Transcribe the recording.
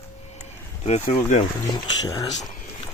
31. Ну, ще раз.